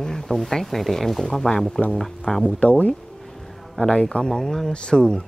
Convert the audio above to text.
Tôm tép này thì em cũng có vào một lần rồi, vào buổi tối. Ở đây có món sườn.